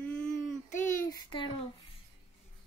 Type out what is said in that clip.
Ты здоров.